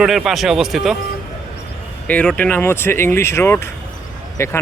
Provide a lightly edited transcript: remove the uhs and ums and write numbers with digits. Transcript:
রোডের পাশে অবস্থিত। এই রোডটির নাম হচ্ছে ইংলিশ রোড। এখানে।